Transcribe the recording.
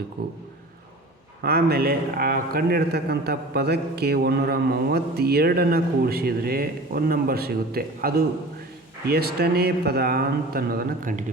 ಆಮೇಲೆ ಆ ಕಂಡಿರ್ತಕ್ಕಂಥ ಪದಕ್ಕೆ 132ನ್ನು ಕೂಡಿಸಿದರೆ ಒಂದು ನಂಬರ್ ಸಿಗುತ್ತೆ. ಅದು ಎಷ್ಟನೇ ಪದ ಅಂತ ಅನ್ನೋದನ್ನು ಕಂಡುಹಿಡಿಬೇಕು.